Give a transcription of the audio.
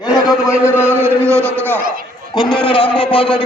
ఏడో జత బయలుదేరాలి. ఎనిమిదో జతగా కుందూరు రాంగోపాల్ రెడ్డి.